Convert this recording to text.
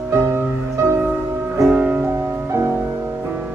(no speech)